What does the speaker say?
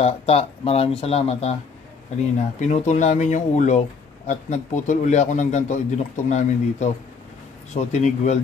Maraming salamat ha. Kanina, pinutol namin yung ulo at nagputol uli ako ng ganito, idinuktong namin dito. So tinigweld.